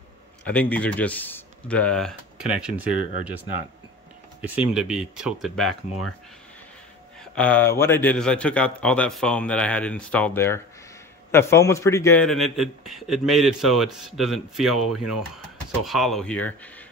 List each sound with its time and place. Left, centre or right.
0.5 s a man's voice: centre
2.9 s speech: right
4.4 s a man's voice: centre
5.9 s speech: left
7.3 s a man's voice: centre